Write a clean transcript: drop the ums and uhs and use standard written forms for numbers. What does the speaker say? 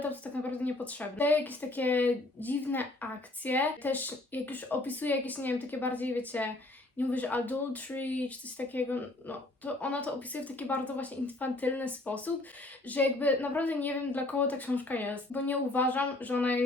Etap jest tak naprawdę niepotrzebny. Daje jakieś takie dziwne akcje, też jak już opisuje jakieś, nie wiem, takie bardziej, wiecie, nie mówię, że adultery czy coś takiego, no to ona to opisuje w taki bardzo właśnie infantylny sposób, że jakby naprawdę nie wiem, dla kogo ta książka jest, bo nie uważam, że ona